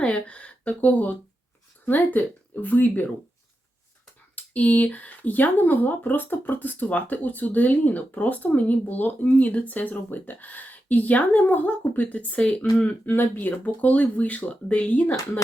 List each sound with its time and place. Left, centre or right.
0.0 s a sound: centre
1.8 s speech: left
4.4 s speech: left
12.8 s speech: left